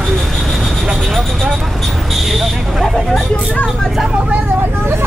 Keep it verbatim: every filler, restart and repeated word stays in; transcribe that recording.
La señora hace un drama, chamo, ve, de vaina.